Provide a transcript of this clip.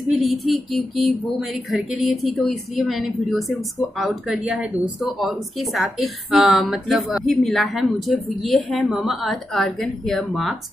भी ली थी क्योंकि वो मेरे घर के लिए थी, तो इसलिए मैंने वीडियो से उसको आउट कर लिया है दोस्तों। और उसके साथ एक मतलब भी मिला है मुझे, ये है mama earth argan hair mask.